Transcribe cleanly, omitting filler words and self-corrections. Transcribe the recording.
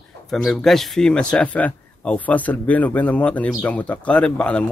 فما يبقاش في مسافة أو فاصل بينه وبين المواطن، يبقى متقارب عن المواطن.